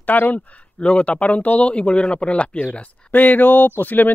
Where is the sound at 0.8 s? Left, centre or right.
Left.